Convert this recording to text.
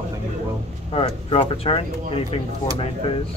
Thing as well. Alright, draw for turn. Anything before main phase?